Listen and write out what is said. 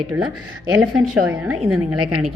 ആയിട്ടുള്ള എലഫൻറ്റ് ഷോയാണ് ഇന്ന് നിങ്ങളെ കാണിക്കുന്നത്.